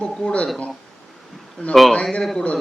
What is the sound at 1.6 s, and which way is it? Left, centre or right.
Speech, left.